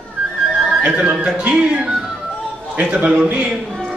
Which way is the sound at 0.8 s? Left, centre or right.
Right.